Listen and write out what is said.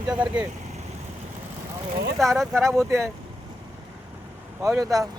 तुमच्यासारखे, त्यांची तर हालत खराब होते आहे. पाहू शकता.